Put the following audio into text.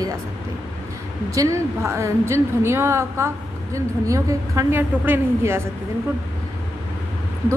जा सकते, जिन ध्वनियों के खंड या टुकड़े नहीं किए जा सकते, जिनको दो।